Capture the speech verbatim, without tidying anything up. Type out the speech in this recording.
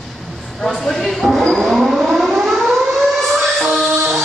What do you call it?